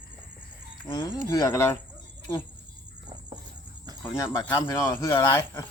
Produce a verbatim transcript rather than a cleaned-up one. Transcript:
อืมเหือกันเลยอืม ขออนุญาตบัตรค้ำพี่น้องเหืออะไร